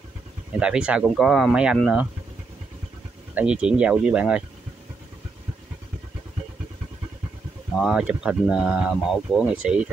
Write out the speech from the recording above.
Hiện tại phía sau cũng có mấy anh nữa đang di chuyển vào chứ bạn ơi. Họ chụp hình mộ của nghệ sĩ.